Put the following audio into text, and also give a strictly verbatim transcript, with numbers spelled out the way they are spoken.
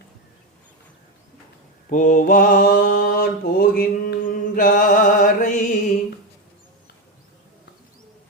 போவான் போகின்றாரை.